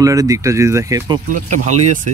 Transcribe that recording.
প্রপেলারের দিকটা যদি দেখে, প্রপেলারটা ভালোই আছে।